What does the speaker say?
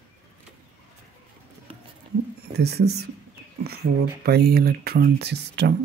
This is 4 pi electron system.